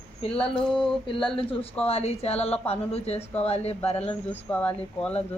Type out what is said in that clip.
పిల్లల్ని చూసుకోవాలి, చేలల్లో పనులు చేసుకోవాలి, బర్రెలను చూసుకోవాలి, కోళ్ళను.